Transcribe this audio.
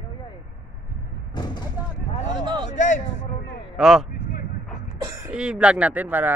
Oh. I-vlog natin para.